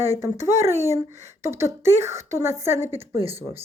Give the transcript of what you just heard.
Там, тварин, тобто тих, хто на це не підписувався.